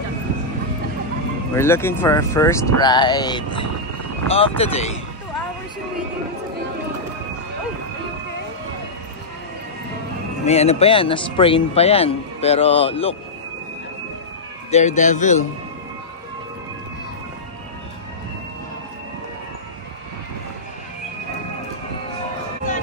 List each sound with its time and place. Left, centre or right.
1.5 s a man's voice: centre
10.4 s a man's voice: centre
14.7 s a man's voice: centre